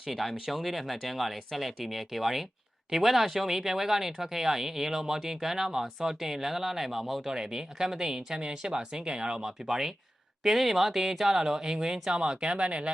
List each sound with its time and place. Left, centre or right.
0.1 s speech: centre
7.3 s speech: centre
8.4 s speech: right
9.6 s speech: centre
11.3 s speech: centre
12.5 s speech: right